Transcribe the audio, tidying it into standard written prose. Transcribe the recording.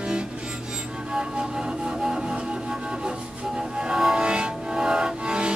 (no speech)